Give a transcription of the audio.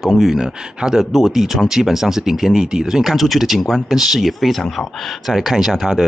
公寓呢，它的落地窗基本上是顶天立地的，所以你看出去的景观跟视野非常好。再来看一下它的。